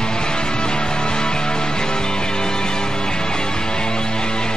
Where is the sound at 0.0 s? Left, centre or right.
Centre.